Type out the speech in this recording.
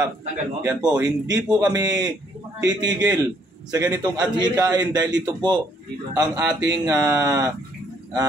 Yan po, hindi po kami titigil sa ganitong adhikain dahil ito po ang ating